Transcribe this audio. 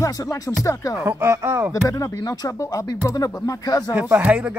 Plastered like some stucco. Oh, uh-oh. There better not be no trouble. I'll be rolling up with my cousins. If a hater